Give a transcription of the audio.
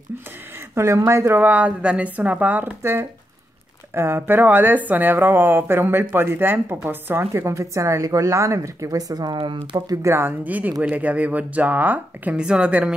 Non le ho mai trovate da nessuna parte, però adesso ne avrò per un bel po' di tempo. Posso anche confezionare le collane perché queste sono un po' più grandi di quelle che avevo già, che mi sono terminate.